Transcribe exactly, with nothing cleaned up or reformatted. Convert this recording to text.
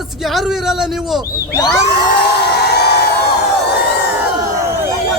ಯಾರು ಇರಲ್ಲ ನೀವು ಯಾರು.